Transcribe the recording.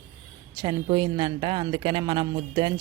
చనిపోయిందంట. అందుకనే మనం ముద్దు అని.